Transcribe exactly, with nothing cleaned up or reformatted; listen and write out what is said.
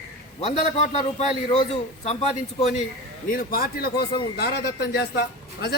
వందల కోట్ల రూపాయలు ఈరోజు సంపాదించుకొని నేను పార్టీల కోసం దారాదత్తం చేస్తా, ప్రజ.